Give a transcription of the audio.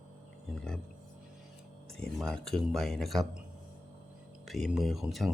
นี่ครับ เสมาครึ่งใบนะครับ ฝีมือของช่าง